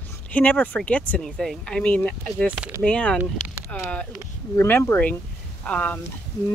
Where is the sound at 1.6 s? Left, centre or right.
Centre.